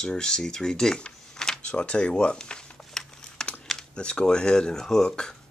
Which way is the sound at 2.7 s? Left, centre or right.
Centre.